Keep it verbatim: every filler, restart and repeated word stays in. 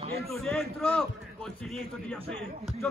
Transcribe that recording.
Dentro, dentro, col sinistro devi aprire.